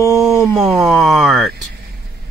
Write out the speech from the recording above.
Walmart.